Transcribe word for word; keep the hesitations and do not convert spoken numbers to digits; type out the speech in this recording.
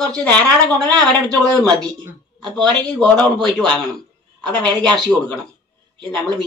കുറച്ച് ധാരാളം കൊണ്ടുവന്നാൽ അവരുടെ അടുത്തുള്ളത് മതി. അത് പോരെങ്കിൽ ഗോഡൗൺ പോയിട്ട് വാങ്ങണം, അവിടെ വില ജാസ്തി കൊടുക്കണം. പക്ഷെ നമ്മൾ.